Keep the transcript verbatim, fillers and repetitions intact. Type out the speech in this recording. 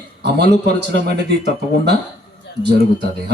అమలు పరచడం అనేది తప్పకుండా జరుగుతుంది.